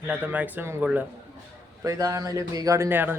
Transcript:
ഇതിനകത്ത് മാക്സിമം കൊള്ളുക. അപ്പോൾ ഇതാണെങ്കിലും വി ഗാർഡിന്റെ ആണെങ്കിലും.